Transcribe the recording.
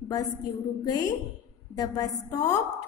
बस क्यों रुक गई? The bus stopped.